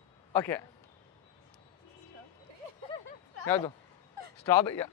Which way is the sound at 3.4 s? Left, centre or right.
Centre.